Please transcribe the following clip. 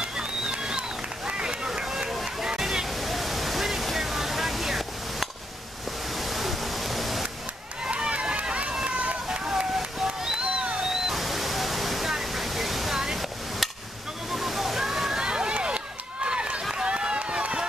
Win it, Carolina, right here. You got it right here. You got it. Go, go, go, go, go.